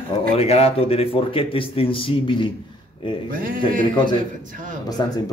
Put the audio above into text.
Ho regalato delle forchette estensibili, cioè delle cose abbastanza.